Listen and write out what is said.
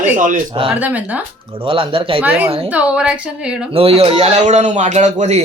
Solve చేసుకో. అర్థమైందా? గొడవలు అందరికి అయితే మరి ఇంత ఓవర్ యాక్షన్ చేయడం. నువ్వు ఇయ్యో, ఇవాళ కూడా నువ్వు మాట్లాడకపోతే.